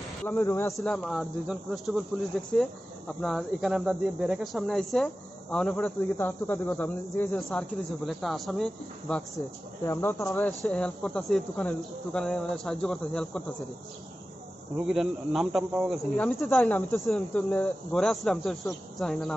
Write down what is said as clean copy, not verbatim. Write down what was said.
আমি রুমে আসছিলাম আর দুইজন কনস্টেবল পুলিশ দেখছি আপনার এখানে আমরা দিয়ে ব্যারাকের সামনে আইছে, আওয়ানোর পরে তুই তারা তুকাতুকি করতাম। আমি জিজ্ঞেস, স্যার কি হয়েছে? বলে একটা আসামি বাগছে। তাই আমরাও তারা হেল্প করতেছি, দোকানে দোকানে মানে সাহায্য করতেছি, হেল্প করতেছি। রুগীর নাম টাম পাওয়া গেছে? আমি তো জানি না, আমি তো ঘরে আসলাম, তো সব জানি না।